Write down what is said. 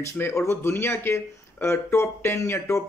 में, और वो दुनिया के टॉप 10 या टॉप।